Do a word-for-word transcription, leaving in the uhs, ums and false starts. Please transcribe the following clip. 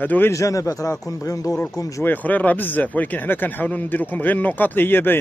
هادو غير الجنبات، راه كون نبغيو ندوروا لكم جوايه اخرين راه بزاف، ولكن حنا كنحاولوا نديروا لكم غير النقاط اللي هي باينة.